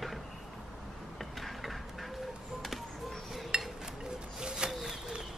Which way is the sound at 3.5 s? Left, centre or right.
Centre.